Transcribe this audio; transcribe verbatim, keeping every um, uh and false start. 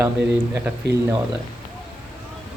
গ্রামের একটা ফিল নেওয়া যায়।